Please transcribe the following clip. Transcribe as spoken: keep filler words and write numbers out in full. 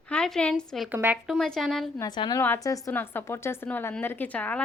Hi friends, welcome back to my channel. నా channel watch చేస్తూ నాకు సపోర్ట్ చేస్తున్న వాళ్ళందరికీ చాలా.